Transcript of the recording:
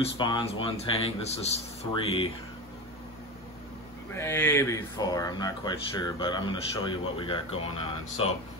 Spawns, one tank. This is three, maybe four. I'm not quite sure, but I'm going to show you what we got going on. So